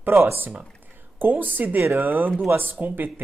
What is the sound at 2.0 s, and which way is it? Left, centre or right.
Speech, right.